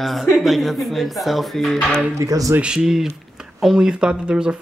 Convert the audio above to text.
Like that's like selfie, right? Because like she only thought that there was a